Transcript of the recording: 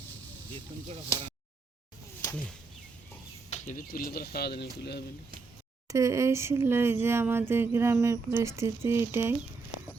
সেটা তুললে তো সারাদিন তুলে হবে না। তো এই ছিল এই যে আমাদের গ্রামের পরিস্থিতি এটাই।